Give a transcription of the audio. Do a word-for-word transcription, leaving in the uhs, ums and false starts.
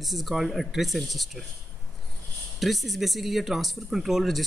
This is called a T R I S register. T R I S is basically a transfer control register.